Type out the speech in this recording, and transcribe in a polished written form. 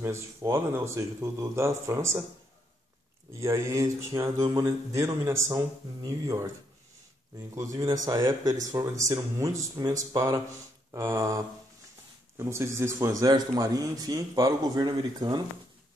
De fora, né? Ou seja, tudo da França. E aí tinha a denominação New York. Inclusive nessa época eles forneceram muitos instrumentos para, eu não sei dizer se foi exército, marinha, enfim, para o governo americano.